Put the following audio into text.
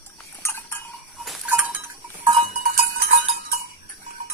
(no speech)